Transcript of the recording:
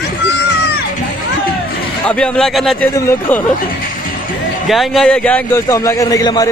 अभी हमला करना चाहिए तुम लोग को। गैंग है ये गैंग दोस्तों, हमला करने के लिए हमारे।